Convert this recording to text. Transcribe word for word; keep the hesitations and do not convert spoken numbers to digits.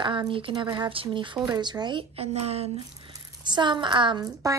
Um, you can never have too many folders, right? And then some um,